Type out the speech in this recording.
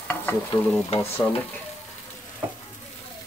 So put a little balsamic.